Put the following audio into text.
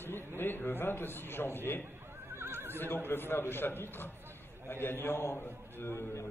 Né le 26 janvier. C'est donc le frère de Chapitre, un gagnant de